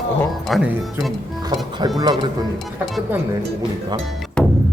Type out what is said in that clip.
어? 아니, 좀 가서 갈굴라 그랬더니 딱 끝났네, 오보니까.